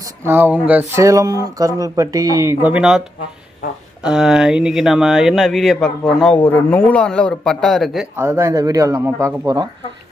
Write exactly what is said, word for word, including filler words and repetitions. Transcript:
நான் உங்கள் சேலம் கருங்கல்பட்டி கோபிநாத். இன்றைக்கி நம்ம என்ன வீடியோ பார்க்க போகிறோம்னா, ஒரு நூலானில் ஒரு பட்டா இருக்குது. அதுதான் இந்த வீடியோவில் நம்ம பார்க்க போகிறோம்.